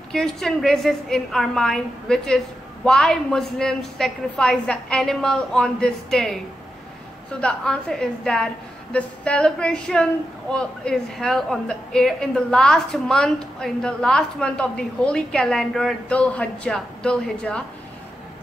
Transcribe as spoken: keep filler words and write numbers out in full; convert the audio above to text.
Question raises in our mind, which is why Muslims sacrifice the animal on this day. So the answer is that the celebration is held on the air in the last month in the last month of the holy calendar, Dhul Hijjah. Dhul Hijjah.